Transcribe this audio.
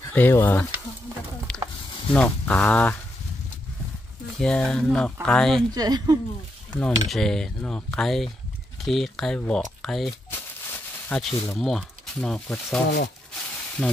Bé à nó cá kia nó cái nó chè nó cái kí cái vỏ cái à chỉ là mua nó có cho nó.